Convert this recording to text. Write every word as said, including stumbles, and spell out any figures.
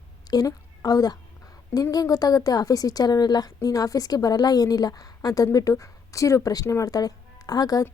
ಏನು ಹೌದಾ, ನಿನಗೇನು ಗೊತ್ತಾಗುತ್ತೆ ಆಫೀಸ್ ವಿಚಾರನೆಲ್ಲ, ನೀನು ಆಫೀಸ್ಗೆ ಬರಲ್ಲ ಏನಿಲ್ಲ ಅಂತಂದ್ಬಿಟ್ಟು ಚಿರು ಪ್ರಶ್ನೆ ಮಾಡ್ತಾಳೆ. ಆಗ.